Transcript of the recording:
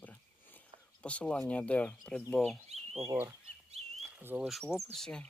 Посилання, де придбав товар, залишу в описі.